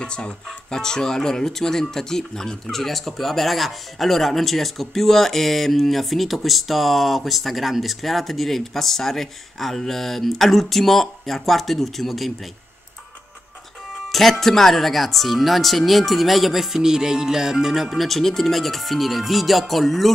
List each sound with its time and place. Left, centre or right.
0.0 s speech: centre
14.0 s music: centre
14.4 s speech: centre